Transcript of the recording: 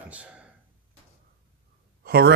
All right.